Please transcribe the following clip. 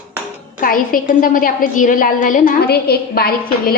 काही सेकंदामध्ये आपलं जिरं लाल झालं ना, मध्ये एक बारीक चिरलेला.